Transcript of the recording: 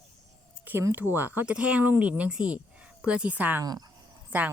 เข็มถั่วเขาจะแทงลงดินจั่งซี้ เพื่อสิสร้าง